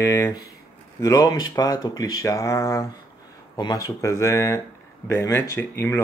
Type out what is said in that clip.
זה לא משפט או קלישאה או משהו כזה, באמת שאם לא